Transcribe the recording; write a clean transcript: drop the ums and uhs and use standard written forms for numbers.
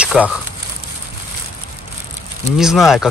Очках. Не знаю, как.